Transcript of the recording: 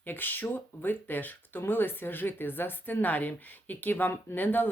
Якщо ви теж втомилися жити за сценарієм, який вам не